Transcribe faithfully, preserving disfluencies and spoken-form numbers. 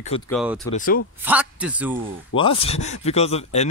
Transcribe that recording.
Could go to the zoo. Fuck the zoo. What? Because of